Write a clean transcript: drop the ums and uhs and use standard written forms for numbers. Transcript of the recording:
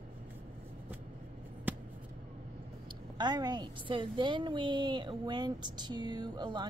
All right, so then we went to a